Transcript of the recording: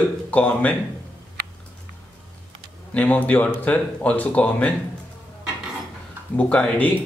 Cormen, name of the author also Cormen, book ID.